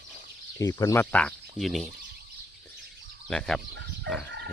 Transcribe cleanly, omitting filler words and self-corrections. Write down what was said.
ที่เพิ่นมาตากอยู่นี่นะครับ